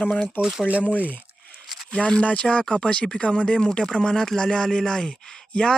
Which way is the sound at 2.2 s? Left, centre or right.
Left.